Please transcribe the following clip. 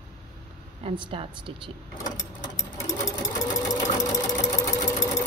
and start stitching.